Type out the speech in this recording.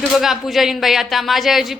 बघा पुजारीनबाई आता माझ्याऐवजी.